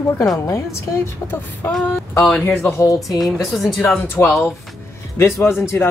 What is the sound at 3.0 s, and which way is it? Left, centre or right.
Speech, centre.